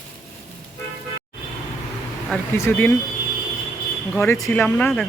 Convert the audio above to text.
আর কিছুদিন ঘরে ছিলাম না, দেখো।